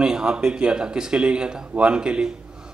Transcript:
यहाँ पे किया था, किसके लिए किया था, 1 के लिए।